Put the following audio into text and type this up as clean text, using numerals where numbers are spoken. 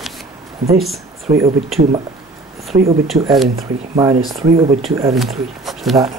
This 3 over 2 ln 3 minus 3 over 2 ln 3, so that